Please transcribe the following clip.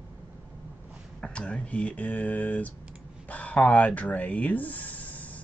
All right, he is Padres.